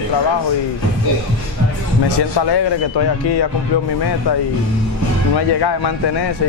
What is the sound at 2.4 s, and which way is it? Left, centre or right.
Speech, left.